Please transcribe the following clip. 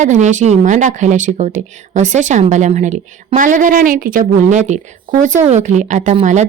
धन्याशी इमान राखायला शिकवते, असं श्यामबाला म्हणाली. मालाधराने तिच्या बोलण्यातील खोच ओळखली. आता मला.